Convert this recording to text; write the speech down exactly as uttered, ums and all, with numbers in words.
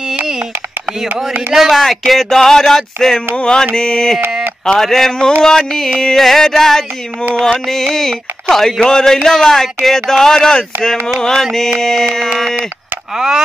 इहो रिलवा के दर्द से मुआनी, अरे मुआनी ए राजी मुआनी, है घोरैलवा के दर्द से मुआनी।